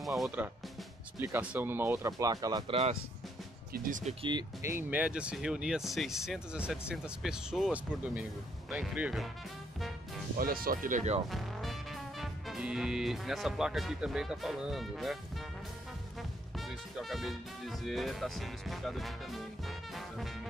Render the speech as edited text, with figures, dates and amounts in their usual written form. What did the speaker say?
Uma outra explicação numa outra placa lá atrás, que diz que aqui, em média, se reunia 600 a 700 pessoas por domingo. Não é incrível? Olha só que legal. E nessa placa aqui também está falando, né? Tudo isso que eu acabei de dizer está sendo explicado aqui também. Nos anos